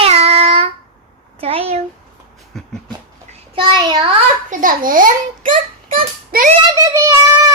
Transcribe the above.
좋아요. 좋아요. 구독은 꾹꾹 눌러주세요.